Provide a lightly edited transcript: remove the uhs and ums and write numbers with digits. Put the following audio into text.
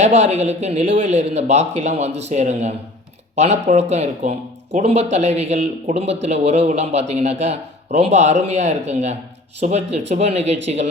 வியாபாரிகளுக்கு நிலுவையில் இருந்த பாக்கிலாம் வந்து சேருங்க. பணப்புழக்கம் இருக்கும். குடும்ப தலைவிகள் குடும்பத்தில் உறவுலாம் பார்த்தீங்கன்னாக்கா ரொம்ப அருமையாக இருக்குங்க. சுப சுப நிகழ்ச்சிகள்.